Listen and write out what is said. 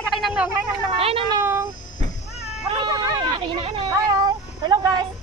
Kay Nang Nong. Hi, Nang Nong. Hi, Nang Nong. Hi! Aking na. Hi! Hello, guys.